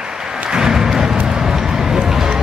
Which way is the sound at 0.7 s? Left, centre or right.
Centre.